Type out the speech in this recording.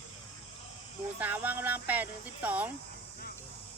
หมู่3วางกำลัง8ถึง12